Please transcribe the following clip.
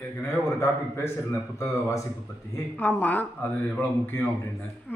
ஏற்கனவே ஒரு டாபிக் பேசியிருந்தேன், புத்தக வாசிப்பு பற்றி. ஆமாம். அது எவ்வளோ முக்கியம் அப்படின்னு.